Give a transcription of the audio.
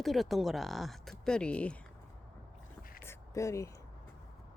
드렸던 거라 특별히.